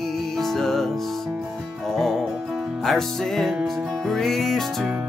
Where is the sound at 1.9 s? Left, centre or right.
Centre.